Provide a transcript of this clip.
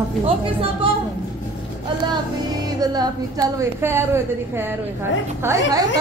Okay साहब, अल्लाह हाफिज, अल्लाह हाफिज। चल वे, खैर होए तेरी, खैर होए। हाय हाय हाय।